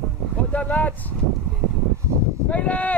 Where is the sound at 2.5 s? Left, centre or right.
Centre.